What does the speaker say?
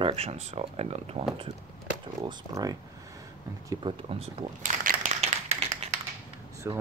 Direction, so I don't want to spray and keep it on the board. So.